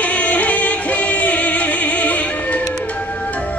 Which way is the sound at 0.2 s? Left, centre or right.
Left.